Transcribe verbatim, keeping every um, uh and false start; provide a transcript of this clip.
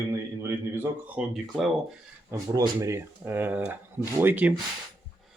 Інвалідний візок Hobby Clevo в розмірі е, двойки.